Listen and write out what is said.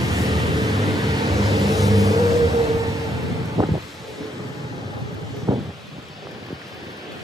(no speech)